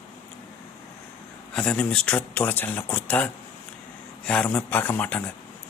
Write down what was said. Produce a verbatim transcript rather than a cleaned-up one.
அதை வந்து மிஸ்டர் தோழ சேனலில் கொடுத்தா யாருமே பார்க்க மாட்டாங்க.